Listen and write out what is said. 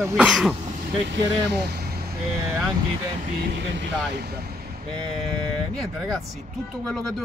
Quindi beccheremo anche i tempi live. Niente ragazzi, tutto quello che dovevo.